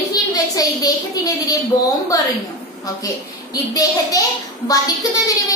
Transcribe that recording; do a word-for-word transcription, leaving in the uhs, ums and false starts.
ഡൽഹിയിൽ വെച്ച് ഇദ്ദേഹത്തിനെതിരെ ബോംബെറിഞ്ഞു. ഓക്കെ, ഇദ്ദേഹത്തെ വധിക്കുന്നതിന്.